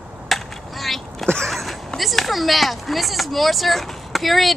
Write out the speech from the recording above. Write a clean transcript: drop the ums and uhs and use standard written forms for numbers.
Hi. This is for math. Mrs. Morser, period.